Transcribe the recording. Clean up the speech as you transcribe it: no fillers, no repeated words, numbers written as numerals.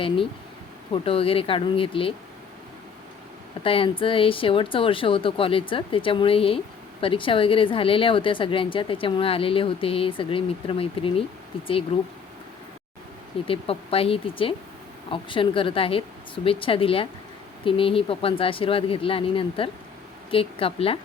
सगळ्यांनी फोटो वगैरे काढून घेतले. आता यांचं हे शेवटचं वर्ष होतं कॉलेजचं, त्याच्यामुळे हे परीक्षा वगैरे झालेल्या होत्या सगळ्यांच्या, त्याच्यामुळे आलेले होते हे सगळे मित्रमैत्रिणी, तिचे ग्रुप. इथे पप्पाही तिचे ऑप्शन करत आहेत. शुभेच्छा दिल्या, तिनेही पप्पांचा आशीर्वाद घेतला आणि नंतर केक कापला.